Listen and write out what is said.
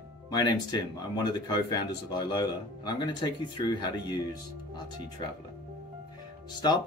My name's Tim. I'm one of the co-founders of iLola, and I'm going to take you through how to use RT Traveler. Start